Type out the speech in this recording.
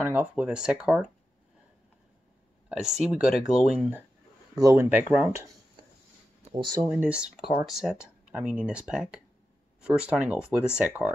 Starting off with a set card. I see we got a glowing background also in this card set. I mean in this pack. First starting off with a set card.